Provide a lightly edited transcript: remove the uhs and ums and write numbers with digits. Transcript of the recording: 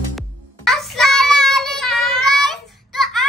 अस्सलाम वालेकुम गाइस। तो।